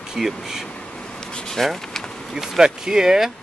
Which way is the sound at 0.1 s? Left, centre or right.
Centre.